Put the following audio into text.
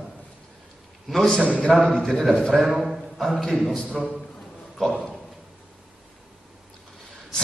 noi siamo in grado di tenere al freno anche il nostro corpo.